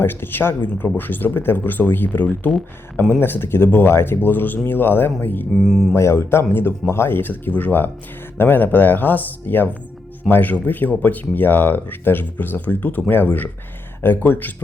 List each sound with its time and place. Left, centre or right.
0.0 s speech: left
5.6 s speech: centre
5.9 s speech: left
7.2 s speech: left